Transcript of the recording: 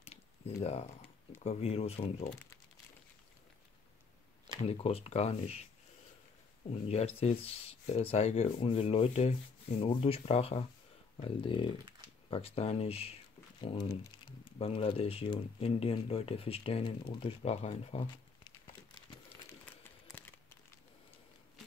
Dieser Virus und so. Und die kostet gar nicht. Und jetzt ist, zeige unsere Leute in Urdu-Sprache, weil die Pakistanisch und Bangladeschi und Indien Leute verstehen in Urdu-Sprache einfach.